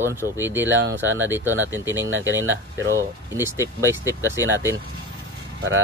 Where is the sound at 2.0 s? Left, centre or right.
Right.